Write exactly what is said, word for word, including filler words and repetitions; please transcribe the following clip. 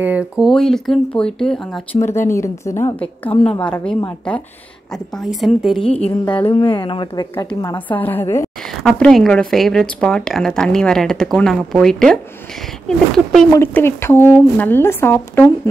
கோயிலுக்குன்னு போயிட்டு அங்கே அச்சுமருதாணி இருந்ததுன்னா வைக்காம நான் வரவே மாட்டேன். அது பாய்சன்னு தெரியும், இருந்தாலும் நம்மளுக்கு வெக்காட்டி மனசாராது. அப்புறம் எங்களோட ஃபேவரட் ஸ்பாட் அந்த தண்ணி வர இடத்துக்கும் நாங்கள் போயிட்டு இந்த ட்ரிப்பை முடித்து விட்டோம். நல்லா சாப்பிட்டோம்.